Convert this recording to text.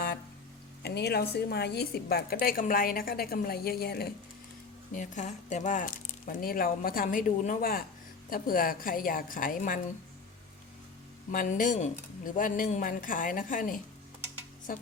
ท อันนี้เราซื้อมา 20 บาทก็ได้กำไรนะคะ ได้กำไรเยอะแยะเลย เนี่ยค่ะ แต่ว่าวันนี้เรามาทำให้ดูเนาะว่า ถ้าเผื่อใครอยากขายมันนึ่ง หรือว่านึ่งมันขายนะคะนี่ สัก